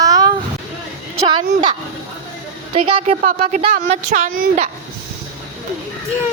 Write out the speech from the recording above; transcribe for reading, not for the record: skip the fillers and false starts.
சண்டை. ரிகாக்கு பாப்பா கிட்ட அம்மா சண்டை.